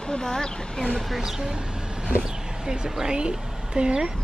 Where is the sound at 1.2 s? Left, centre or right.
Centre.